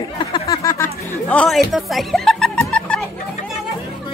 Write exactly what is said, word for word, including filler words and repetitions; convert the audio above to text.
Oh, ito sa'yo.